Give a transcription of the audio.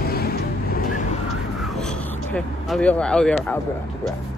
Okay, I'll be alright, I'll be alright, I'll be alright, I'll be alright.